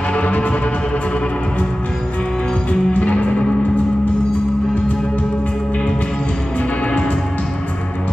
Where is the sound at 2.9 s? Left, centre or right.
Left.